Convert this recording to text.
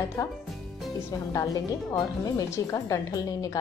था, इसमें हम डाल लेंगे और हमें मिर्ची का डंठल नहीं निकालना।